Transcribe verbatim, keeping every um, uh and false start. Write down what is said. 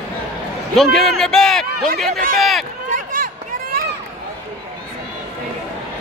Don't give him your back. Don't give him your back. Take up. Get it out.